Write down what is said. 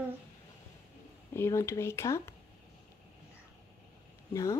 You want to wake up? No?